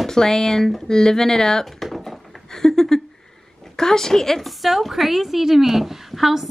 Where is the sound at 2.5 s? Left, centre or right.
Centre.